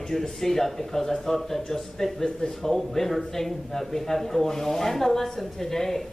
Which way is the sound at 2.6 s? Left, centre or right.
Centre.